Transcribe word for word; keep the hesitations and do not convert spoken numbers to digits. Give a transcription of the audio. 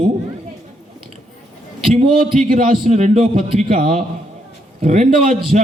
తిమోతికి రాసిన రెండవ పత్రిక రెండవ అధ్యాయం.